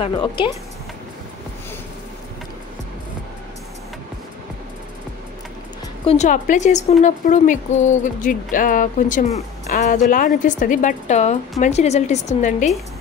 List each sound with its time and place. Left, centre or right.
0.0 s a woman's voice: centre
6.0 s a woman's voice: left